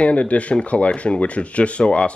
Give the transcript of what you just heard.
Edition collection, which is just so awesome.